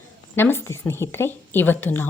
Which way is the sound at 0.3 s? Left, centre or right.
Left.